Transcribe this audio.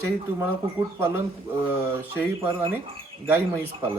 तुम्हाला कुक्कुटपालन, शेळीपालन आणि गाई म्हैस पालन.